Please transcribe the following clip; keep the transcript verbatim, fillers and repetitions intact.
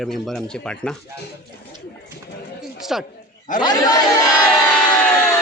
Member आमचे Patna. Start.